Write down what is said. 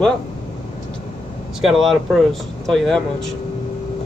Well, it's got a lot of pros, I'll tell you that much.